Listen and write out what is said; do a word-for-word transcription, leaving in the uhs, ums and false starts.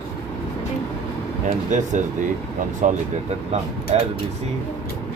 And this is the consolidated lung. As we see.